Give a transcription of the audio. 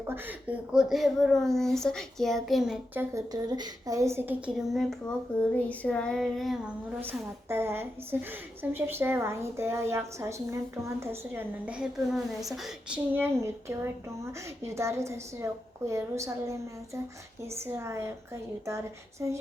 그곳 헤브론에서 계약을 맺자 그들은 다윗에게 기름을 부어 그를 이스라엘의 왕으로 삼았다. 다윗은 30세에 왕이 되어 약 40년 동안 다스렸는데 헤브론에서 7년 6개월 동안 유다를 다스렸고 예루살렘에서 이스라엘과 유다를.